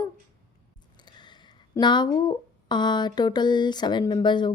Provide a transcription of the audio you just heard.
ನಾವು total 7 members.